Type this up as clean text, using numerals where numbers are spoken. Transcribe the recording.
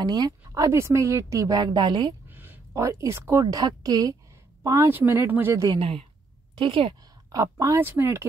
है। अब इसमें ये टी बैग डालें और इसको ढक के 5 मिनट मुझे देना है, ठीक है। अब 5 मिनट के